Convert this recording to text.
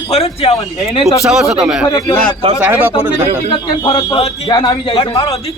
ફરજ છે આવવાની. ઉપસાવો છો એને તકલીફ તમે. હોય તો એની ફરજ ના, સાહેબ, આ ફરજ તમને વ્યક્તિગત કેમ ફરજ પર ધ્યાન આવી જાય છે? પણ મારો અધિકાર.